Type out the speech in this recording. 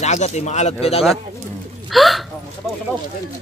Dagat eh, maalat pa dagat.